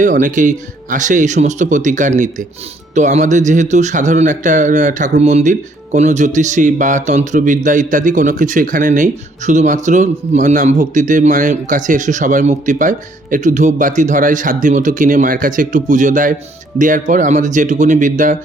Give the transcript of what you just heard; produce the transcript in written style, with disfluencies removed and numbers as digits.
অনেকেই আসে এই সমস্ত প্রতিকার নিতে। তো আমাদের যেহেতু সাধারণ একটা ঠাকুর মন্দির, কোনো জ্যোতিষী বা তন্ত্রবিদ্যা ইত্যাদি কোনো কিছু এখানে নেই, শুধুমাত্র নাম ভক্তিতে মায়ের কাছে এসে সবাই মুক্তি পায়। একটু ধূপ বাতি ধরায়, সাধ্যি মতো কিনে মায়ের কাছে একটু পুজো দেয়, দেওয়ার পর আমাদের যেটুকুনি বিদ্যা।